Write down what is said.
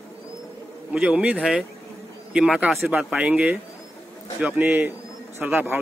मुझे उम्मीद है कि माँ का आशीर्वाद पाएंगे जो अपने श्रद्धा भाव।